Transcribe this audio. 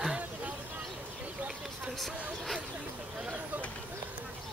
Ist das?